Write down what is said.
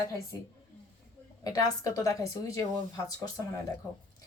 দেখাইছি, এটা আজকে তো দেখাইছি, ওই যে ও ভাঁজ করছে মনে হয়, দেখো।